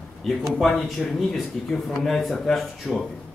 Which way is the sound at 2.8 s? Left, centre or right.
Left.